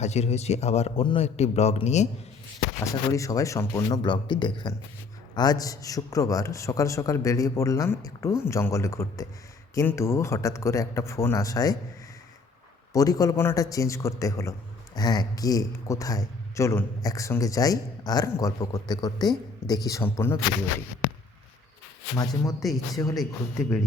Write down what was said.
হাজির হয়েছি আবার অন্য একটি ব্লগ নিয়ে। আশা করি সবাই সম্পূর্ণ ব্লগটি দেখবেন। আজ শুক্রবার সকাল সকাল বেরিয়ে পড়লাম একটু জঙ্গলে ঘুরতে, কিন্তু হঠাৎ করে একটা ফোন আসায় পরিকল্পনাটা চেঞ্জ করতে হলো। হ্যাঁ, কে কোথায়, চলুন একসঙ্গে যাই আর গল্প করতে করতে দেখি সম্পূর্ণ ভিডিওটি। মাঝে মধ্যে ইচ্ছে হলেই ঘুরতে বেরিয়ে।